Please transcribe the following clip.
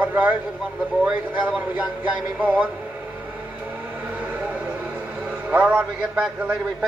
Rose was one of the boys, and the other one was young Jamie Morn. All right, we get back to the leader. We